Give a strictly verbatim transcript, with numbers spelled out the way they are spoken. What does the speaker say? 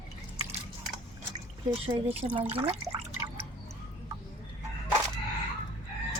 Fresh হয়ে গেছে মাছগুলো।